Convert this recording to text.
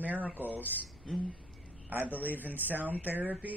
Miracles. I believe in sound therapy.